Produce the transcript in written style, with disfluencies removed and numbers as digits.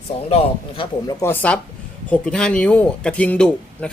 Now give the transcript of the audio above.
2 ดอกนะครับผมแล้วก็ sub 6.5 นิ้วกระทิงดุนะ